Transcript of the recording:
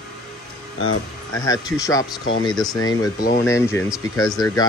I had two shops call me this name with blown engines because their guy.